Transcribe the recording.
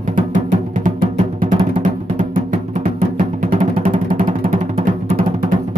(no speech)